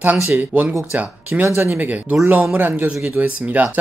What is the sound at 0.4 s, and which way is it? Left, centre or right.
Speech, right.